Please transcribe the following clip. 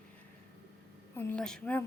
Anlaşmaya.